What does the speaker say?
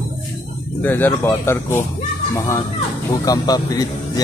2072 को महान भूकम्प पीडित।